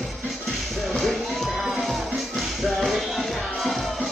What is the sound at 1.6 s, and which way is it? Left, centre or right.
Music, centre.